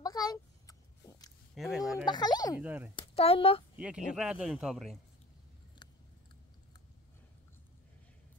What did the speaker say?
بخریم. نون بخریم. داره. تایما. یک کیلو راه داریم تا بریم.